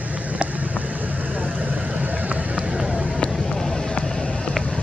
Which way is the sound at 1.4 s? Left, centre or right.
Right.